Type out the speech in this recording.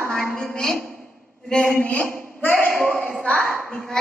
मांडवी में रहने गए हो, ऐसा दिखाई।